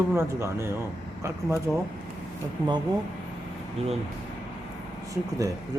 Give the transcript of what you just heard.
지저분하지가 않아요. 깔끔하죠? 깔끔하고 이런 싱크대.